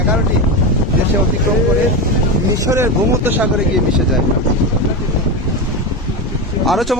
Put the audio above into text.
11টি দেশে অতিক্রম করে মিশরের ভূমধ্যসাগরে গিয়ে মিশে যায়। আরো।